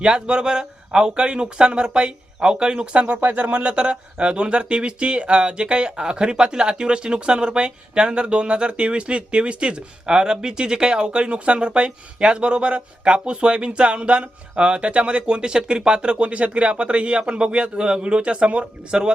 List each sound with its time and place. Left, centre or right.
0.0 s speech: right
2.8 s speech: right